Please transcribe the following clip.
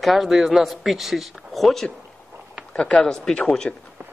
Каждый из нас пить хочет, как каждый из нас пить хочет.